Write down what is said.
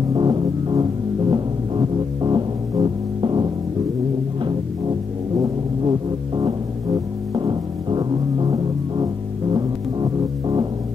(no speech)